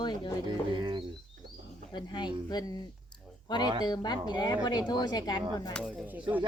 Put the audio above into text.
ย โดย โดย เพิ่นให้ เพิ่นพอได้เติมบัตรนี่แหละ พอได้โทรใส่กันเพิ่นว่า ซื้อ